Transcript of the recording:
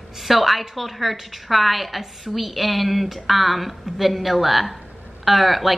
So I told her to try a sweetened vanilla, or